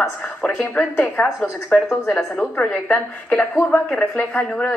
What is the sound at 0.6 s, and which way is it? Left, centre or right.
A woman's voice, left.